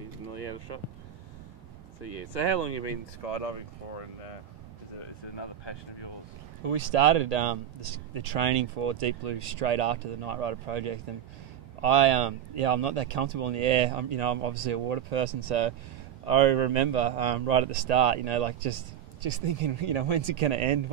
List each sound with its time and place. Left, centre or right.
3.3 s speech: left
5.4 s speech: left
6.6 s speech: right